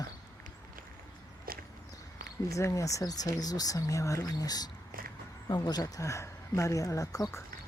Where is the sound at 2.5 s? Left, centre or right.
Left.